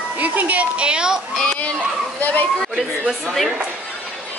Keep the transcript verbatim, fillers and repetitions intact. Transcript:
You can get ale in the bakery. What is, what's the thing?